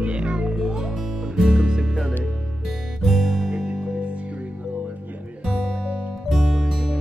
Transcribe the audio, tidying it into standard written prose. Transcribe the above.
Come sing with Daddy. Scream the whole way through.